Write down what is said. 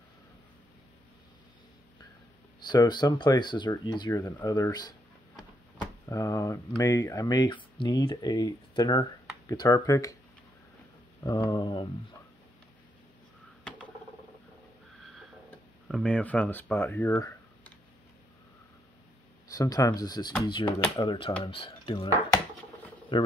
So some places are easier than others. I may need a thinner guitar pick. I may have found a spot here. Sometimes this is easier than other times doing it. There.